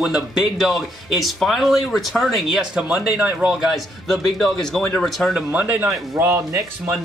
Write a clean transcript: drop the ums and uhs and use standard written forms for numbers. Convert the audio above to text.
When the Big Dog is finally returning, yes, to Monday Night Raw, guys. The Big Dog is going to return to Monday Night Raw next Monday.